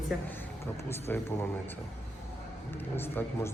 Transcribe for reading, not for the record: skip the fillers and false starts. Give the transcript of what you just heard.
Капуста і полуниця. Ось так можна.